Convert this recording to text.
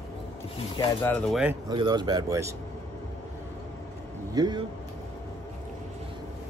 Get these guys out of the way. Look at those bad boys. Yeah.